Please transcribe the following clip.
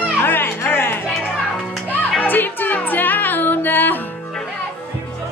All right, all right. Deep, deep down now.